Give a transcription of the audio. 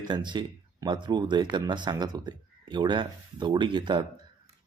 त्यांचे मातृहृदय त्यांना सांगत होते. एवढ्या दौडी घेतात.